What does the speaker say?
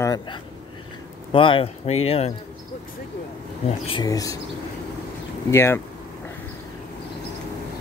Why? What are you doing? Quick cigarette. Oh, jeez. Yeah.